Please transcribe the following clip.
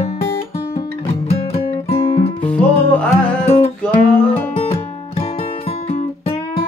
For I have got.